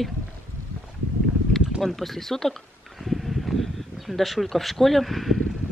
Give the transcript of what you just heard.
Он после суток. Дашулька в школе.